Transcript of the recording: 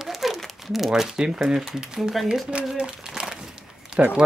Ну, угостим, конечно. Ну, конечно же. Так,